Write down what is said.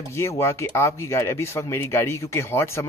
ये हुआ कि आपकी गाड़ी अभी इस वक्त मेरी गाड़ी क्योंकि हॉट समर।